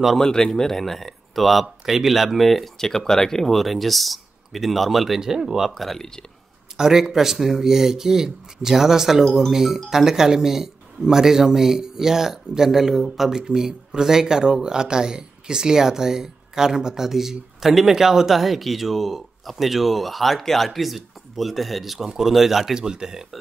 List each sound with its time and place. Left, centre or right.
0.2 s speech: centre
5.8 s speech: centre
6.8 s speech: centre
22.8 s speech: centre